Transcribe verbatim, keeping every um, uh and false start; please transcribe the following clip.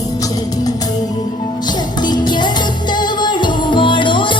ശക്തിക്കടുത്ത വഴുവാടോ.